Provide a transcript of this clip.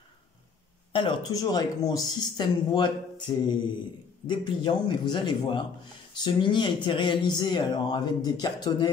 Alors, toujours avec mon système boîte et dépliant, mais vous allez voir, ce mini a été réalisé alors avec des cartonnets.